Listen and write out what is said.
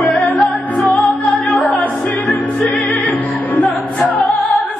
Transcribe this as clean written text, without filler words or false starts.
왜 날 떠나려 하시는지 난 다른.